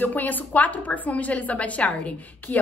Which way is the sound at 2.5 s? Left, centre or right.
Left.